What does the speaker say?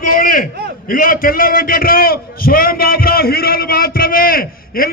ఇగో తెల్ల వెంకట్రావు, సోయం బాపురావు హీరోలు మాత్రమే.